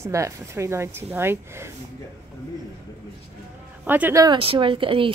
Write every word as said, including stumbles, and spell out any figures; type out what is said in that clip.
Isn't it, for three ninety-nine? You can get a I don't know actually where to get any.